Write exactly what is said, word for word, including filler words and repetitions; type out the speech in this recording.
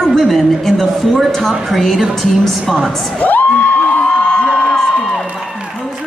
Women in the four top creative team spots, including a brilliant score by composer.